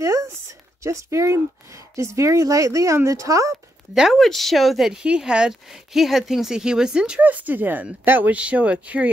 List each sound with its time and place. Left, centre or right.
0.0 s a sound: right
0.8 s speech: right
4.1 s speech: centre